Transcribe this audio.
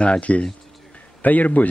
Ake. Payirbu.